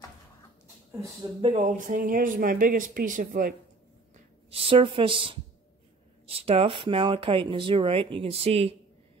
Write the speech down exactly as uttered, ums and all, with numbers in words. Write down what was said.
This is a big old thing. Here's my biggest piece of like surface stuff, malachite and azurite. You can see.